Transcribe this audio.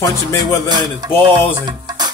Punching Mayweather in his balls and